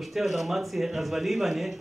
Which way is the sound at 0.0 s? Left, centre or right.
Centre.